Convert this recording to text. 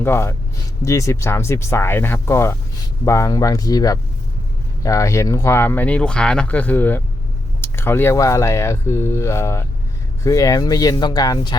ก็20-30 สายนะครับ ก็บางทีแบบ เห็นความไอ้นี่ลูกค้าเนาะก็คือ เขาเรียกว่าอะไรอะคือแอร์มันไม่เย็นต้องการใช้